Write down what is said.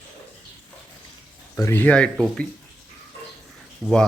तर ही आहे टोपी. वा.